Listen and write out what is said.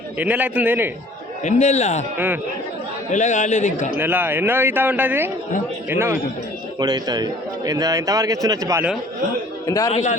ఎన్ని నెలలు అవుతుంది? ఎన్ని నెలలా? నెల కాలేదు ఇంకా. నెల. ఎన్నో ఈత ఉంటుంది? ఎన్నో మూడు అవుతుంది. ఎంతవరకు ఇస్తుండొచ్చు పాలు? ఎంతవరకు?